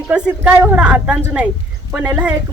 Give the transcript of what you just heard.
विकसित काय होरा आतांच नाही, पण एला एक.